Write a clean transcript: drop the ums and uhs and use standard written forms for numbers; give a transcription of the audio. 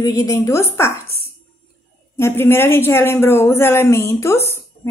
Dividida em duas partes. Primeiro a gente relembrou os elementos,